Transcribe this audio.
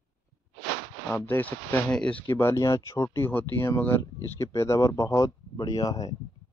आप देख सकते हैं इसकी बालियां छोटी होती हैं मगर इसकी पैदावार बहुत बढ़िया है।